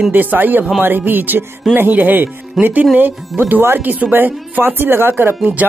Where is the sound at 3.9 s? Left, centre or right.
Right.